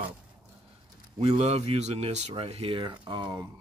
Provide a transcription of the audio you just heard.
We love using this right here.